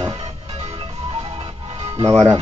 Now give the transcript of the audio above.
回らん。